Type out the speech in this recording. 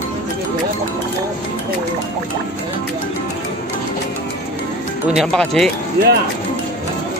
Ini Pak Haji. Iya.